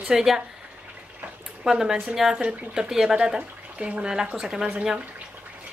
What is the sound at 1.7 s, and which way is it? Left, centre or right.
A woman's voice, centre.